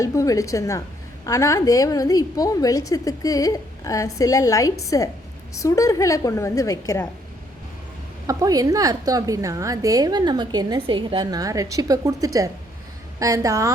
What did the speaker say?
Bulb வெளிச்சம்தான். ஆனால் தேவன் வந்து இப்போவும் வெளிச்சத்துக்கு சில லைட்ஸை, சுடர்களை கொண்டு வந்து வைக்கிறார். அப்போது என்ன அர்த்தம் அப்படின்னா, தேவன் நமக்கு என்ன செய்கிறார்னா ரட்சிப்பை கொடுத்துட்டார். அந்த.